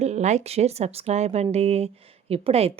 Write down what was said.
Like, share, subscribe అండి. ఇప్పుడైతే.